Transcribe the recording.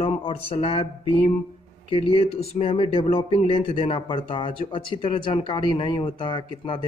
और slab beam के लिए, तो उसमें हमें डेवलपिंग लेंथ देना पड़ता है, जो अच्छी तरह जानकारी नहीं होता है कितना।